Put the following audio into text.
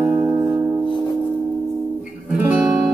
(no speech)